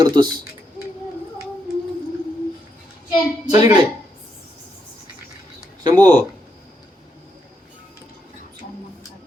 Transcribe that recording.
करतोस? चल इकडे शंभू.